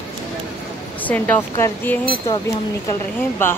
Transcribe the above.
Send off कर दिए हैं, तो अभी हम निकल रहे हैं बाहर।